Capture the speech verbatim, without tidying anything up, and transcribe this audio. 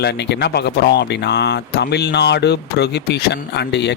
இன்றைக்கி என்ன பார்க்க போகிறோம் அப்படின்னா, தமிழ்நாடு ப்ரொஹிபிஷன் அண்ட்.